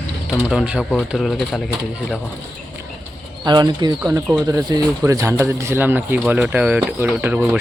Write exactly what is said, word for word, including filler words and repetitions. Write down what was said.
তো মোটামুটি সব কবুতরগুলোকে চালে খেতে দিয়েছি দেখো। আর অনেক অনেক কবুতর আছে, উপরে ঝান্ডা দিয়েছিলাম না কি বলে ওটা, ওটার উপর।